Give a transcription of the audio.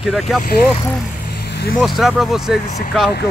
Aqui daqui a pouco e mostrar para vocês esse carro que eu